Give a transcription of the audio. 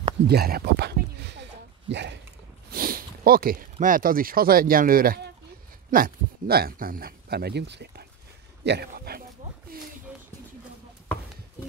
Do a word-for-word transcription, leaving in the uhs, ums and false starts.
Gyere, babám. Gyere. Oké, mehet az is haza egyenlőre. Nem, nem, nem, nem. Bemegyünk szépen. Gyere, babám.